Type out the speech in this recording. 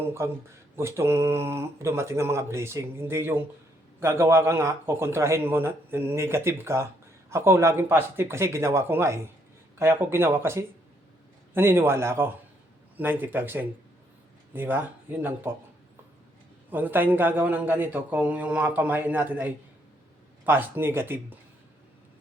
Kang gustong dumating ng mga blessing. Hindi yung gagawa ka nga, kukontrahin mo na negative ka. Ako laging positive kasi ginawa ko nga eh. Kaya ako ginawa kasi naniniwala ako. 90%. Di ba? Yun lang po. Huwag tayong gagawa ng ganito kung yung mga pamahiin natin ay past negative.